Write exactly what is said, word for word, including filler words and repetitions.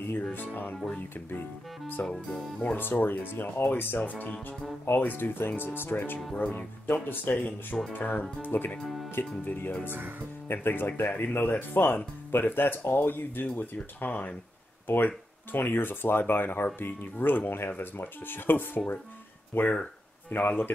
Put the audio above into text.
Years on where you can be. So the moral of the story is, you know, always self-teach, always do things that stretch and grow you. Don't just stay in the short term looking at kitten videos and, and things like that, even though that's fun. But if that's all you do with your time, boy, twenty years will fly by in a heartbeat, and you really won't have as much to show for it. Where, you know, I look at